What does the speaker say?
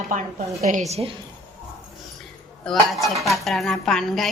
પાન પણ કહે છે. તો આ છે પાત્રાના પાન. ગાય.